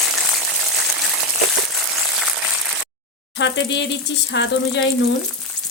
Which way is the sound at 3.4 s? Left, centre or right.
Left.